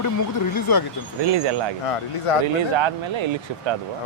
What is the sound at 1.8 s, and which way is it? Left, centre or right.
Speech, left.